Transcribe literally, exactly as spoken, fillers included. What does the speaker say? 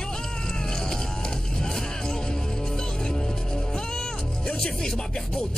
Eu te fiz uma pergunta.